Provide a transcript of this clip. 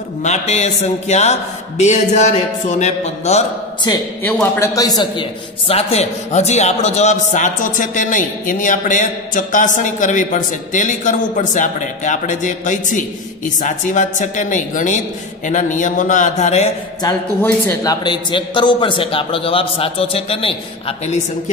માટે એ સંખ્યા 2115 છે એવું આપણે કહી શકીએ. સાથે હજી આપણો જવાબ સાચો છે કે નહીં એની આપણે ચકાસણી કરવી પડશે, ટેલી કરવું પડશે આપણે કે આપણે જે કહી છીએ એ સાચી વાત છે કે નહીં. ગણિત એના નિયમોના આધારે ચાલતું હોય છે, એટલે આપણે એ ચેક કરવું પડશે કે આપણો જવાબ સાચો છે કે નહીં. આપેલી સંખ્યા.